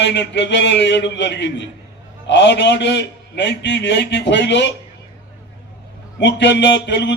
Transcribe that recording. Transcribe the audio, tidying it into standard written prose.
ఆయన ట్రెజరర్ వేయడం జరిగింది. ఆనాడే 1985లో ముఖ్యంగా తెలుగు.